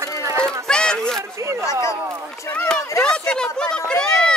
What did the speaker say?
Acá un buchoneo. Gracias, Papá Noel.